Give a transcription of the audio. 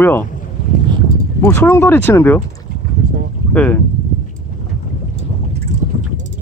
뭐야? 뭐 소용돌이 치는데요? 그렇죠. 예.